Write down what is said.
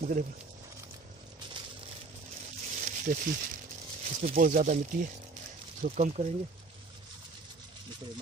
देखिए इसमें बहुत ज़्यादा मिट्टी है, इसको कम करेंगे।